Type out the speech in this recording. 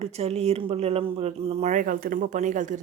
சளி இருமல் எல்லாம் மழை காலத்துக்கு ரொம்ப பனி காலத்துக்கு.